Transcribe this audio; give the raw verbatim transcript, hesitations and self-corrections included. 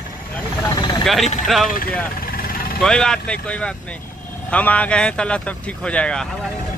गाड़ी खराब हो गया। कोई बात नहीं, कोई बात नहीं, हम आ गए हैं साला, सब ठीक हो जाएगा।